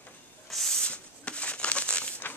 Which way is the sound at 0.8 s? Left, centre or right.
Centre.